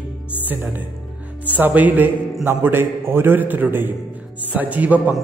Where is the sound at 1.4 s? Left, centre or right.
Right.